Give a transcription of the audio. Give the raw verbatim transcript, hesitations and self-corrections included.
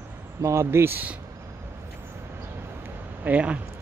Mga base. Ayan.